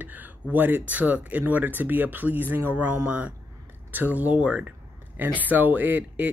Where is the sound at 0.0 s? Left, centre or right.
Right.